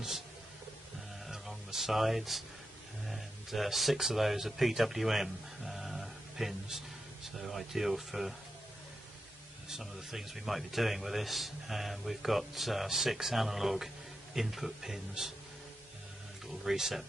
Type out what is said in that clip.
Along the sides, and 6 of those are PWM pins, so ideal for some of the things we might be doing with this. And we've got 6 analog input pins, little reset.